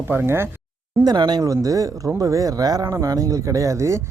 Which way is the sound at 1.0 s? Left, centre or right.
Right.